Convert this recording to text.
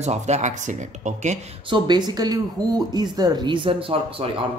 Of the accident. Okay, so basically who is the reason, sorry, or